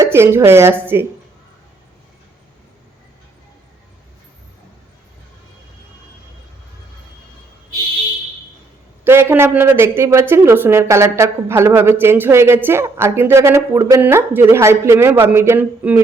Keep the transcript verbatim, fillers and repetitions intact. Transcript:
Change হয়ে আসছে। তো এখানে আপনারা দেখতেই পাচ্ছেন রসুনের কালারটা খুব ভালোভাবে চেঞ্জ হয়ে গেছে। আর কিন্তু এখানে পুড়বেন না, যদি হাই ফ্লেমে বা মিডিয়াম।